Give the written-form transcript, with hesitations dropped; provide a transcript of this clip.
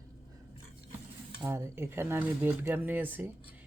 আর এখানে আমি বেডগাম নিয়েছি।